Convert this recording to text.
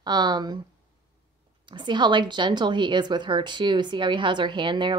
See how like gentle he is with her too. See how he has her hand there?